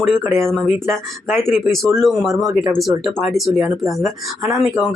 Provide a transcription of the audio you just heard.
முடிவு கிடையாதும்மா வீட்டில், காயத்ரி போய் சொல்லு உங்கள் மருமக கிட்ட அப்படின்னு சொல்லிட்டு பாட்டி சொல்லி அனுப்புகிறாங்க. அனாமிகாவும்.